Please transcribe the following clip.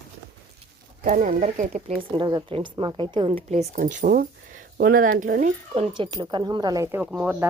కానీ అందరికైతే ప్లేస్ ఉండదు కదా ఫ్రెండ్స్, మాకైతే ఉంది ప్లేస్ కొంచెం. ఉన్న దాంట్లోనే కొన్ని చెట్లు కనకాంబరాలు అయితే ఒక మూర.